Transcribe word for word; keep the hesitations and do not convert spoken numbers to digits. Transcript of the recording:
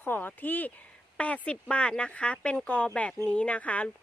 ขอที่ แปดสิบ บาทนะคะ เป็นกอแบบนี้นะคะ